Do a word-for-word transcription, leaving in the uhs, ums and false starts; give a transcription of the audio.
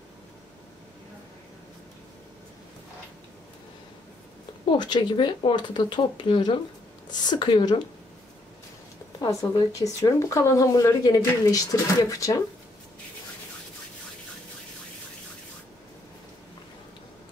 Bohça gibi ortada topluyorum. Sıkıyorum. Fazlalığı kesiyorum. Bu kalan hamurları gene birleştirip yapacağım.